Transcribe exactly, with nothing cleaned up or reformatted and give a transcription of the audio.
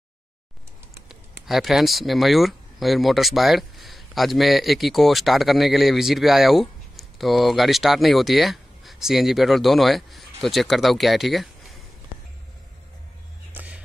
Hi friends, मैं मयूर मयूर Motors बायड। आज मैं एक इको स्टार्ट करने के लिए विजिट पे आया हूँ। तो गाड़ी स्टार्ट नहीं होती है, सीएनजी पेट्रोल दोनों है, तो चेक करता हूँ क्या है, ठीक है।